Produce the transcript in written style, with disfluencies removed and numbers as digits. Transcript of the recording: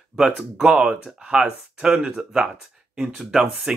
But God has turned that into dancing.